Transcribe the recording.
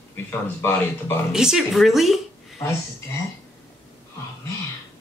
We found his body at the bottom. Is it really? Bryce is dead? Oh, man.